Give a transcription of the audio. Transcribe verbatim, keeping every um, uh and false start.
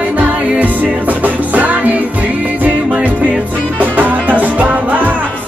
Сердце за невидимой дверцей отозвалась.